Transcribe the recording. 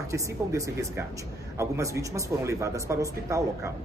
Participam desse resgate. Algumas vítimas foram levadas para o hospital local.